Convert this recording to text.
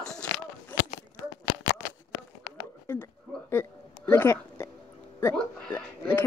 The.